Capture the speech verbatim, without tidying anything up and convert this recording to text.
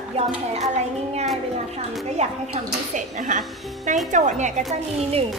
ยอมแพ้อะไรง่ายๆ เวลาทำก็อยากให้ทำให้เสร็จนะคะ ในโจทย์เนี่ยก็จะมี หนึ่ง